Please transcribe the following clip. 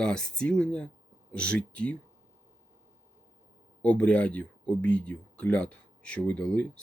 Та зцілення життів, обрядів, обідів, клятв, що ви дали.